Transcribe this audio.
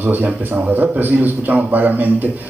Nosotros ya empezamos a atrás, pero sí lo escuchamos vagamente.